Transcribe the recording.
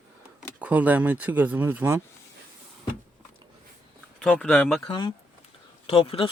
Kol dayama içi gözümüz var. Torpidoya bakalım. Torpido.